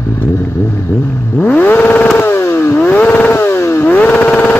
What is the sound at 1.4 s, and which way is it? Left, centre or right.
Vehicle, left.